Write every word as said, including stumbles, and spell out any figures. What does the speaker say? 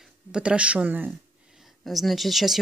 Потрошенная. Значит, сейчас я